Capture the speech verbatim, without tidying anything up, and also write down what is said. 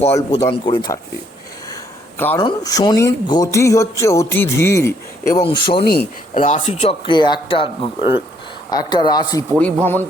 ফল প্রদান করে থাকে। কারণ শনির গতি হচ্ছে অতি ধীর এবং শনি রাশিচক্রে একটা একটা রাশি পরিভ্রমণ।